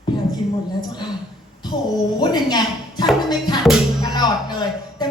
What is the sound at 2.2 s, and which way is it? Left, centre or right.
Speech, centre.